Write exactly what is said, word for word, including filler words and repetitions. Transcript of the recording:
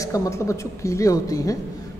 का मतलब बच्चों कीलें होती हैं।